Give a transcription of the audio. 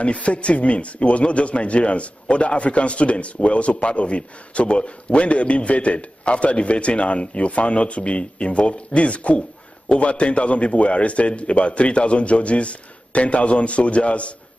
An effective means. It was not just Nigerians. Other African students were also part of it. So, but when they were being vetted, after the vetting and you found not to be involved, this is cool. Over 10,000 people were arrested, about 3,000 judges, 10,000 soldiers.